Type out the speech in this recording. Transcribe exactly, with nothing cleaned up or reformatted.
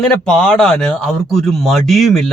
അങ്ങനെ പാടാന് അവർക്കൊരു മടിയുമില്ല.